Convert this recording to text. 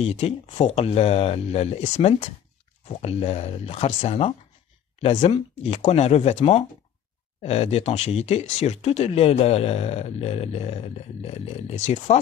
فوق الاسمنت، فوق الخرسانه، لازم يكون un revêtement d'étanchéité sur toutes les surfaces.